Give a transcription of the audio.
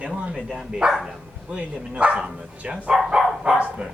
Devam eden bir eylem var. Bu eylemi nasıl anlatacağız? Past.